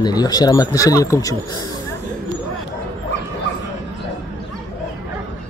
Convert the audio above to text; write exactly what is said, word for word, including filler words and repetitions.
اليوم احتراماتنا اللي لكم تشوفوا.